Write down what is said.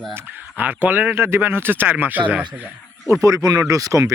আর কলেরাটা দিবেন হচ্ছে 4 মাসে যায়, ওর পরিপূর্ণ ডোজ কমপ্লিট।